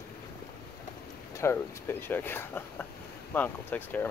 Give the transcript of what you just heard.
Entire week's paycheck. My uncle takes care of me.